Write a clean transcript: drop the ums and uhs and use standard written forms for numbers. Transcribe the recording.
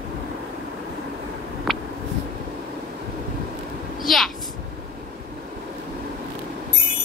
Yes.